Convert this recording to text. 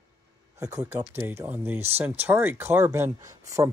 A quick update on the Cintari Carbon from